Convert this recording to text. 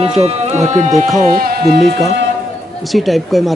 चौक market देखा हो दिल्ली का, उसी टाइप का।